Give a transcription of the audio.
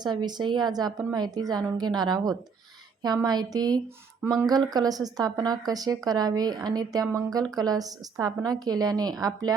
विषयी आज आपण माहिती जाणून घेणार आहोत. ह्या माहिती मंगल कलश स्थापना कसे करावे आणि त्या मंगल कलश स्थापना केल्याने आपल्या.